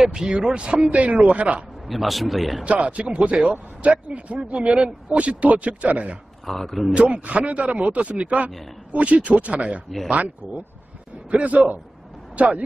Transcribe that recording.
비율을 3대1로 해라. 예, 맞습니다. 예. 자, 지금 보세요. 조금 굵으면은 꽃이 더 적잖아요. 아, 그렇네요. 좀 가느다라면 어떻습니까? 예. 꽃이 좋잖아요. 예. 많고. 그래서 자,